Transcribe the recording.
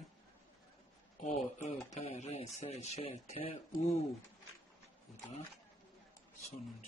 O, Ö, P, R, S, Ş, T, U. Bu da sonuncu.